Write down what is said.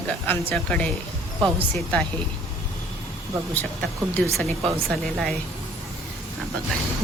आमच्याकडे पाऊस येत आहे, बघू शकता. खूप दिवसांनी पाऊस आलेला आहे. हा बघा.